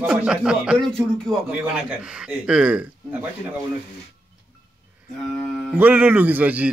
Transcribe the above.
Benochulukiwa. Muibona kani? Akwachina kabono vi. Ngololungisa chini.